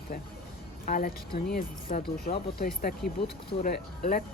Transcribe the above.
Ale czy to nie jest za dużo? Bo to jest taki but, który lekko